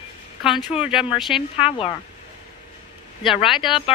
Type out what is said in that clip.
Control the machine power. The red